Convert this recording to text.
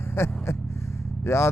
Yeah,